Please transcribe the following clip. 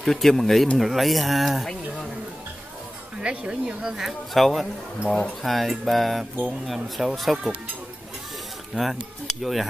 Chú chưa mà nghĩ mình lấy ha. Lấy nhiều hơn. Lấy sữa nhiều hơn hả? 6 á, 1 2 3 4 5 6, 6 cục. Đó, vô nhà.